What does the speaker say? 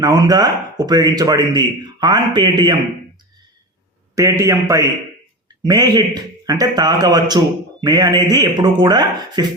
నౌన్గా ఉపయోగించబడింది. On Paytm, పేటిఎంపై. May hit అంటే తాకవచ్చు. మే అనేది ఎప్పుడు కూడా